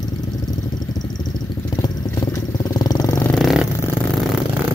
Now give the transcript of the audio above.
(no speech)